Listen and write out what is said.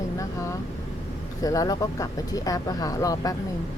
นึงนะคะ เสร็จแล้วเราก็กลับไปที่แอปอะค่ะ รอแป๊บหนึ่ง